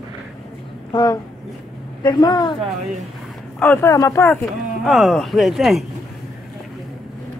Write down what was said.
Huh? That's mine? Oh, yeah. Oh, it fell out of my pocket? Oh, good thing.